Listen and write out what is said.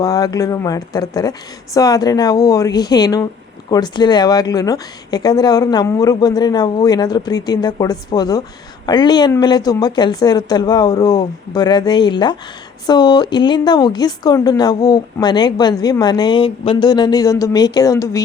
ಯಾವಾಗ್ಲೂ ಮಾಡ್ತಾಯಿರ್ತಾರೆ. ಸೊ ಆದರೆ ನಾವು ಅವ್ರಿಗೆ ಏನು ಕೊಡಿಸ್ಲಿಲ್ಲ ಯಾವಾಗ್ಲೂ. ಯಾಕಂದರೆ ಅವರು ನಮ್ಮೂರಿಗೆ ಬಂದರೆ ನಾವು ಏನಾದರೂ ಪ್ರೀತಿಯಿಂದ ಕೊಡಿಸ್ಬೋದು. ಹಳ್ಳಿ ಅಂದಮೇಲೆ ತುಂಬ ಕೆಲಸ ಇರುತ್ತಲ್ವ, ಅವರು ಬರೋದೇ ಇಲ್ಲ. ಸೊ ಇಲ್ಲಿಂದ ಮುಗಿಸ್ಕೊಂಡು ನಾವು ಮನೆಗೆ ಬಂದ್ವಿ. ಮನೆಗೆ ಬಂದು ನಾನು ಇದೊಂದು ಮೇಕೆದೊಂದು.